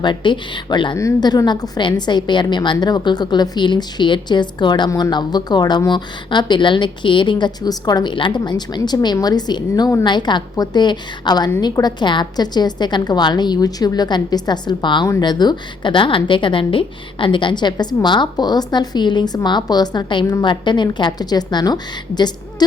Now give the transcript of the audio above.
కాబట్టి వాళ్ళందరూ నాకు ఫ్రెండ్స్ అయిపోయారు. మేమందరం ఒకరికొకరు ఫీలింగ్స్ షేర్ చేసుకోవడము, నవ్వుకోవడము, పిల్లల్ని కేరింగ్గా చూసుకోవడం, ఇలాంటి మంచి మంచి మెమొరీస్ ఎన్నో ఉన్నాయి. కాకపోతే అవన్నీ కూడా క్యాప్చర్ చేస్తే కనుక వాళ్ళని యూట్యూబ్లో కనిపిస్తే అసలు బాగుండదు కదా, అంతే కదండి. అందుకని చెప్పేసి మా పర్సనల్ ఫీలింగ్స్, మా పర్సనల్ టైంని బట్టే నేను క్యాప్చర్ చేస్తున్నాను. జస్ట్.